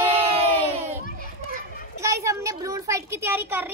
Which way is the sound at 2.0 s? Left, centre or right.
Centre.